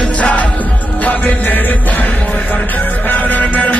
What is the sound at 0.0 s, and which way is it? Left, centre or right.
Music, left.